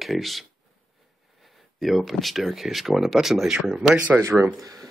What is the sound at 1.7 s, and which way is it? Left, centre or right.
Speech, centre.